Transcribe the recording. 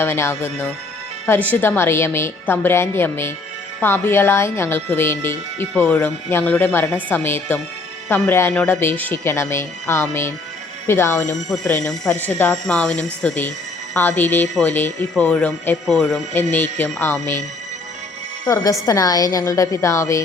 അവനാകുന്നു. പരിശുദ്ധ മറിയമേ, തമ്പുരാന്റെ അമ്മേ, പാപികളായ ഞങ്ങൾക്ക് വേണ്ടി ഇപ്പോഴും ഞങ്ങളുടെ മരണസമയത്തും തമ്പുരാനോട് അപേക്ഷിക്കണമേ. ആമേൻ. പിതാവിനും പുത്രനും പരിശുദ്ധാത്മാവിനും സ്തുതി. ആദിയിലെ പോലെ ഇപ്പോഴും എപ്പോഴും എന്നേക്കും ആമേൻ. സ്വർഗസ്ഥനായ ഞങ്ങളുടെ പിതാവേ,